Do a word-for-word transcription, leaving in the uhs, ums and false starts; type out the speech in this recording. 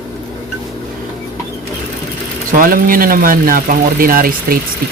So alam nyo na naman na pang ordinary straight stick.